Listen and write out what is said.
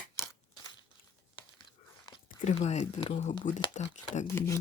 Відкриває дорогу, буде так і так.